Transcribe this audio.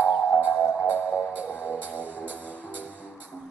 (no speech)